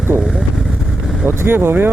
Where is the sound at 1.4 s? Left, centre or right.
Right.